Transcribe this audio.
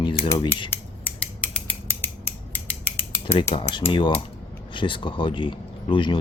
Nic zrobić. Tryka aż miło. Wszystko chodzi. Luźniutko.